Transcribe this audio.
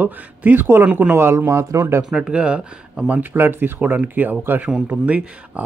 తీసుకోవాలనుకున్న వాళ్ళు మాత్రం డెఫినెట్గా మంచి ప్లాట్ తీసుకోవడానికి అవకాశం ఉంటుంది.